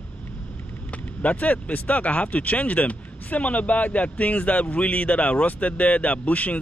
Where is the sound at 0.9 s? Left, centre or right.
Left.